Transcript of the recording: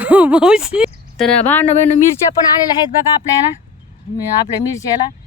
मावशी. तर भावना बहिण, मिरच्या पण आलेल्या आहेत बघा आपल्याला, आपल्या मिरच्याला.